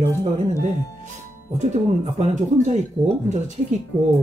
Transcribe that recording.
생각을 했는데 어쩔 때 보면 아빠는 좀 혼자 있고 혼자서 책 읽고.